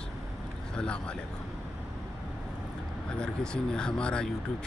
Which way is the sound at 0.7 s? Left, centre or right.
Centre.